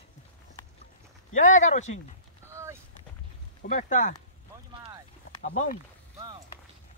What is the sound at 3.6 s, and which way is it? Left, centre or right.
Speech, left.